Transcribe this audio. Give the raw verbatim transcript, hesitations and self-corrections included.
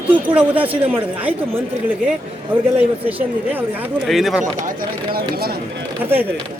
ಇದು ಕೂಡ ಉದಾಸೀನ ಮಾಡಿದ್ರೆ ಆಯಿತು. ಮಂತ್ರಿಗಳಿಗೆ ಅವ್ರಿಗೆಲ್ಲ ಇವತ್ತು ಸೆಷನ್ ಇದೆ, ಅವ್ರು ಯಾರು ಅರ್ಥ ಆಯ್ತಲ್ಲ.